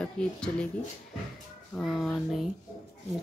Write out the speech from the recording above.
ये चलेगी। नहीं।